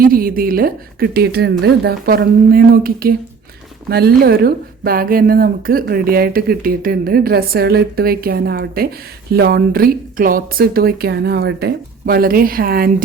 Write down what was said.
രീതിയിൽ കിട്ടിയിട്ടുണ്ട്. ഇതാ പുറമേ നോക്കിക്കേ, നല്ലൊരു ബാഗ് തന്നെ നമുക്ക് റെഡിയായിട്ട് കിട്ടിയിട്ടുണ്ട്. ഡ്രസ്സുകൾ ഇട്ട് വെക്കാനാവട്ടെ, ലോണ്ട്രി ക്ലോത്ത്സ് ഇട്ട് വെക്കാനാവട്ടെ, വളരെ ഹാൻഡി.